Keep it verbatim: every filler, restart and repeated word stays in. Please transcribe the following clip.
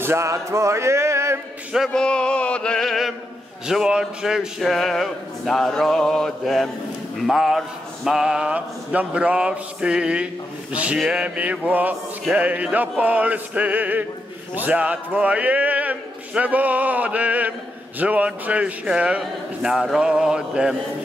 Za twoim przewodem złączył się z narodem. Marsz ma Dąbrowski z ziemi włoskiej do Polski. Za twoim przewodem złączył się z narodem.